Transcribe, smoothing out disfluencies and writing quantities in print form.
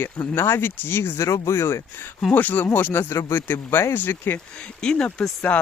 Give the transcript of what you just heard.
Навіть їх зробили. Можна зробити бейжики і написали.